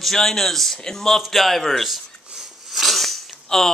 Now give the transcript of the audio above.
Vaginas and muff divers.